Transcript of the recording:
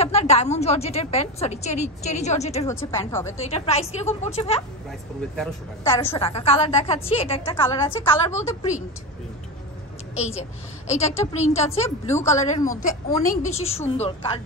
আপনার ডায়মন্ড জর্জেটের pant, sorry cherry জর্জেটের হচ্ছে প্যান্ট হবে। তো এটার প্রাইস কিরকম পড়ছে ভাইয়া? প্রাইস পড়বে 1300 টাকা। 1300 টাকা। কালার দেখাচ্ছি, এটা একটা কালার আছে, কালার বলতে প্রিন্ট। এই যে এটা একটা প্রিন্ট আছে ব্লু কালারের মধ্যে, অনেক বেশি সুন্দর।